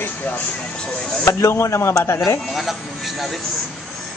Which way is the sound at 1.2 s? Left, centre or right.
Left.